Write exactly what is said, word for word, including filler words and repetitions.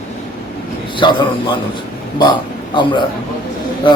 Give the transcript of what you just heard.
সাধারণ মানুষ বা আমরা।